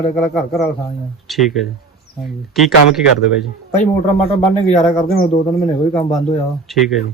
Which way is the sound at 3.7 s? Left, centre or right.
Centre.